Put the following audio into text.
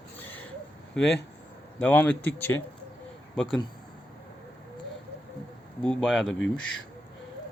Ve devam ettikçe bakın bu bayağı da büyümüş.